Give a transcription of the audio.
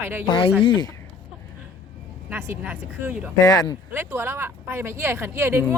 ไปได้อยู่ ไป น่าสิคืออยู่ดอก แต่อัน เลยตัวแล้วว่าไปไหมเอี้ยขันเอี้ยได้งั